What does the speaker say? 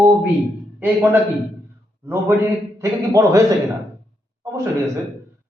এই কোণটা কি 90 ডিগ্রি থেকে কি বড় হয়েছে কিনা? অবশ্যই হয়েছে।